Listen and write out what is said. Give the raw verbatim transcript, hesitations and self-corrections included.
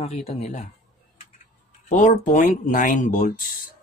Makita nila. four point nine volts.